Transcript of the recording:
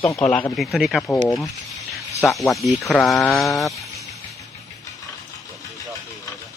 ต้องขอลากันเพียงเท่านี้ครับผม สวัสดีครับ